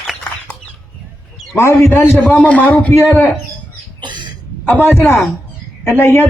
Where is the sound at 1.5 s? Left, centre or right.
Left.